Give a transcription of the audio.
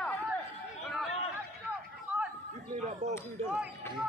You play that ball through there.